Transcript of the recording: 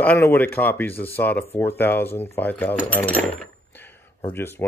I don't know what it copies, the SATA 4000, 5000, I don't know. Or just one.